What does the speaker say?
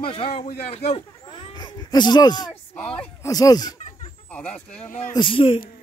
Much higher we gotta go? This is us. That's us. Oh, that's the end of it? This is it.